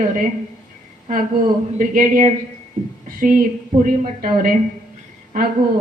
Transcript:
ಅವರೇ ಹಾಗೂ ಬ್ರಿಗೇಡಿಯರ್ ಶ್ರೀ ಪುರಿಮಠ್ ಅವರೇ ಹಾಗೂ.